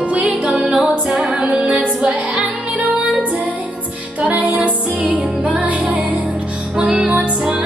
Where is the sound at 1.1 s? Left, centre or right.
Centre.